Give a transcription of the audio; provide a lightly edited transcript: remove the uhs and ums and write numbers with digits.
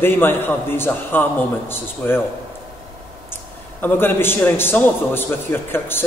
They might have these aha moments as well. And we're going to be sharing some of those with your Kirk.